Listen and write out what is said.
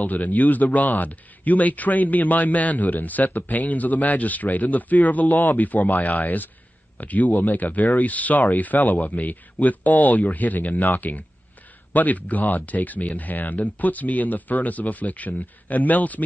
And use the rod. You may train me in my manhood, and set the pains of the magistrate and the fear of the law before my eyes, but you will make a very sorry fellow of me with all your hitting and knocking. But if God takes me in hand, and puts me in the furnace of affliction, and melts me